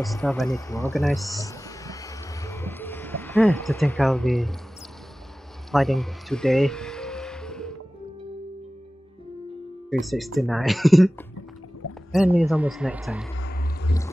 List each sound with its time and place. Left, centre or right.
0.0 s speech: centre
0.9 s a man's voice: centre
1.2 s a sound: centre
5.7 s music: centre
10.0 s a man's voice: centre
13.4 s a sound: left